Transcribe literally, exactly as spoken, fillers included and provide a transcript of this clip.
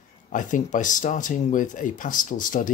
I think by starting with a pastel study,